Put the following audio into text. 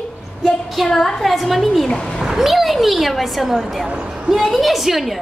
E aquela lá atrás é uma menina. Mileninha vai ser o nome dela. Mileninha Júnior.